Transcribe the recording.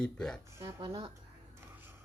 48 กลับเอาเนาะ